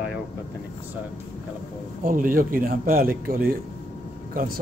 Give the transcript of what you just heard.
Joukkuetta, niin se helppo ollut. Olli Jokinenhan päällikkö oli kanssa.